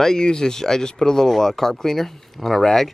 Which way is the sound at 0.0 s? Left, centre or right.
Left.